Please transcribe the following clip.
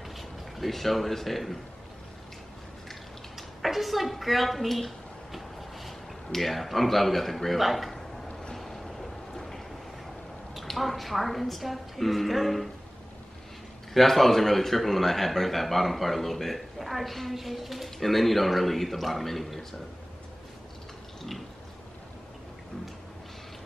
This show is hitting. I just like grilled meat. Yeah, I'm glad we got the grill. Like all charred and stuff tastes good. See, that's why I wasn't really tripping when I had burnt that bottom part a little bit. Yeah, I kind of taste it. And then you don't really eat the bottom anyway, so.